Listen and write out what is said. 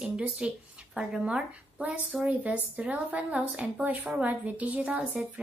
Industry. Furthermore, plans to revise the relevant laws and push forward with digital asset.